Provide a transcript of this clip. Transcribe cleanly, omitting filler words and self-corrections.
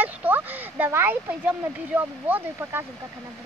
Что? Давай пойдем наберем воду и покажем, как она.